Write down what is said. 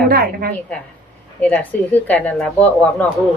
ได้นะคะ นี่ค่ะ นี่ล่ะซื้อคือกันนั่นล่ะ บ่ออกนอกลู่